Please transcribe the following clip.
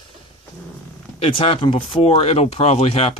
It's happened before, it'll probably happen.